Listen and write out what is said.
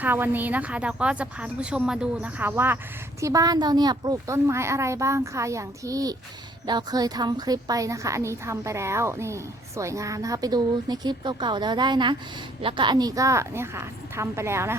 ค่ะวันนี้นะคะเราก็จะพาท่านผู้ชมมาดูนะคะว่าที่บ้านเราเนี่ยปลูกต้นไม้อะไรบ้างค่ะอย่างที่เราเคยทำคลิปไปนะคะ อันนี้ทำไปแล้วนี่สวยงามนะคะ ไปดูในคลิปเก่าๆเราได้นะ แล้วก็อันนี้ก็เนี่ยค่ะทำไปแล้วนะคะ